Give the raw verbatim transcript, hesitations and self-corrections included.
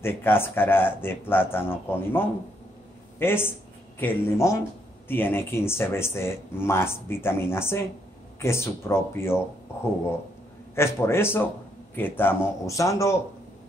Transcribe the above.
De cáscara de plátano con limón es que el limón tiene quince veces más vitamina C que su propio jugo. Es por eso que estamos usando.